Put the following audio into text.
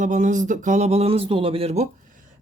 Kalabalığınız da olabilir bu.